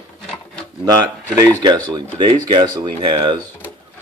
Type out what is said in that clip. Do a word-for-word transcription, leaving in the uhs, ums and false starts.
Not today's gasoline. Today's gasoline has